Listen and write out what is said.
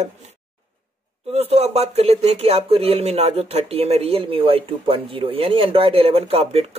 तो दोस्तों अब बात कर लेते हैं कि आपको Realme Narzo 30 में Realme UI 2.0 यानी Android 11 का अपडेट।